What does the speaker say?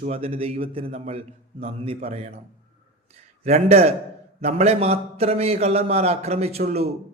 അതിന് ദൈവത്തിന് നമ്മൾ നന്ദി പറയണം. രണ്ട്, നമ്മളെ മാത്രമേ കള്ളന്മാർ ആക്രമിച്ചുള്ളൂ.